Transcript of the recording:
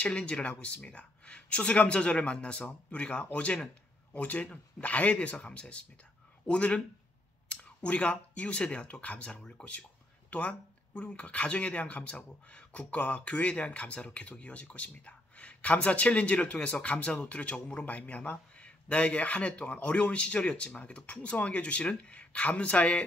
챌린지를 하고 있습니다. 추수감사절을 만나서 우리가 어제는 나에 대해서 감사했습니다. 오늘은 우리가 이웃에 대한 또 감사를 올릴 것이고, 또한 우리 가정에 대한 감사고 국가와 교회에 대한 감사로 계속 이어질 것입니다. 감사 챌린지를 통해서 감사 노트를 적음으로 말미암아 나에게 한 해 동안 어려운 시절이었지만 그래도 풍성하게 해주시는 감사의